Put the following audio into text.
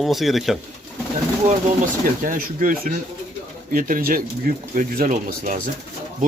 Olması gereken. Yani bu arada olması gereken, yani şu göğsünün yeterince büyük ve güzel olması lazım.